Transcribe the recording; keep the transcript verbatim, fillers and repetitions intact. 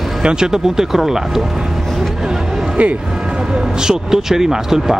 E a un certo punto è crollato e sotto c'è rimasto il Papa.